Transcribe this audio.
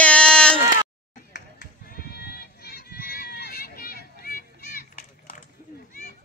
Yeah.